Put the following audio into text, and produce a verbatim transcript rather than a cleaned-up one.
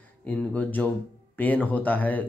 इनको जो पेन होता है।